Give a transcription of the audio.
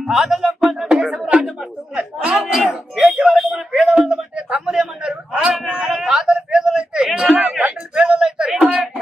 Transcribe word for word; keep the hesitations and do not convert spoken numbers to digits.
తాతలు సంపాదించిన దేశము రాజ్యం వస్తూ ఉన్నది. నేటి వరకు మన పేదవాళ్ళం అంటే తమ్ములు ఏమన్నారు? మన తాతలు పేదలు అయితే తండ్రులు పేదలు అవుతారు.